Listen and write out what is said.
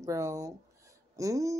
Bro.